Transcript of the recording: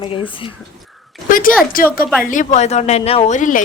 Guys. ഉപ്പച്ചി അച്ഛനും ഒക്കെ പള്ളിയിൽ പോയതുകൊണ്ട് തന്നെ ഓരില്ല.